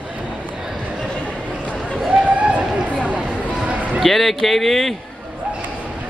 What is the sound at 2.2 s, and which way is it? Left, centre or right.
Run, right.